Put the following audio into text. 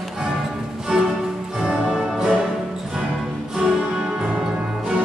(no speech)